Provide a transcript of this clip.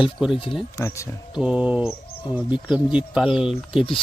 Help করেছিলেন। আচ্ছা। তো বিক্রমজিৎ পাল কেপি।